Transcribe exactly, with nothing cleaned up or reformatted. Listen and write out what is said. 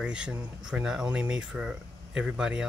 For not only me, for everybody else.